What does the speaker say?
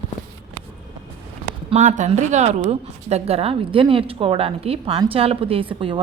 మా తండ్రి గారు దగ్గర విద్య నేర్చుకోవడానికి పాంచాలపు దేశపు.